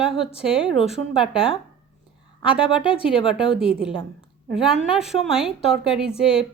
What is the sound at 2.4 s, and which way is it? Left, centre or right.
Speech, centre.